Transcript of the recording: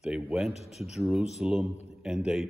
They went to Jerusalem and they